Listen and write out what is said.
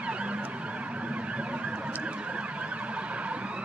(no speech)